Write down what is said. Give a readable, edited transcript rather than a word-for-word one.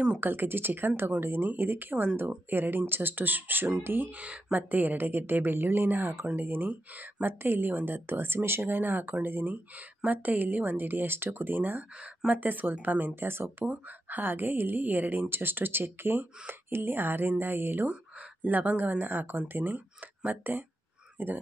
3/4 kg chicken ತೊಗೊಂಡಿದ್ದೀನಿ. ಇದಕ್ಕೆ ಒಂದು 2 ಇಂಚಷ್ಟು ಶುಂಠಿ ಮತ್ತು 2 ಗೆಡ್ಡೆ ಬೆಳ್ಳುಳ್ಳಿನ ಹಾಕ್ಕೊಂಡಿದ್ದೀನಿ. ಮತ್ತು ಇಲ್ಲಿ ಒಂದು 10 ಹಸಿಮೆಣಸಿನ್ಕಾಯಿನ ಹಾಕ್ಕೊಂಡಿದ್ದೀನಿ. ಮತ್ತು ಇಲ್ಲಿ ಒಂದು ಹಿಡಿಯಷ್ಟು ಪುದೀನ ಮತ್ತು ಸ್ವಲ್ಪ ಮೆಂತ್ಯ ಸೊಪ್ಪು, ಹಾಗೆ ಇಲ್ಲಿ 2 ಇಂಚಷ್ಟು ಚಕ್ಕೆ, ಇಲ್ಲಿ 6ರಿಂದ 7 ಲವಂಗವನ್ನು ಹಾಕ್ಕೊತೀನಿ. ಮತ್ತು ಇದನ್ನು.